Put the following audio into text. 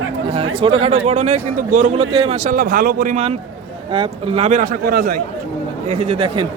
হ্যাঁ, ছোটোখাটো গড়নে কিন্তু গরুগুলোতে মাশাআল্লাহ ভালো পরিমাণ লাভের আশা করা যায়। এই যে দেখেন।